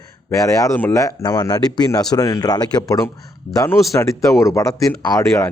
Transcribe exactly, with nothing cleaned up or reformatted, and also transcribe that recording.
வேறு யாரும் இல்லை, நம்ம நடிப்பின் அசுரன் என்று அழைக்கப்படும் தனுஷ் நடித்த ஒரு படத்தின் ஆடியோ.